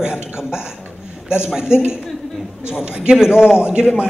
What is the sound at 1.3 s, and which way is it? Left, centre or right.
A man's voice, centre.